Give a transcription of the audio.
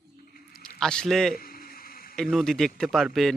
আসলে এই নদী দেখতে পারবেন।